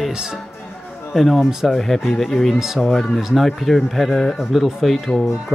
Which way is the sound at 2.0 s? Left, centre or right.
Centre.